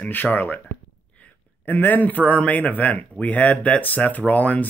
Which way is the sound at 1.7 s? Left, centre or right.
Left.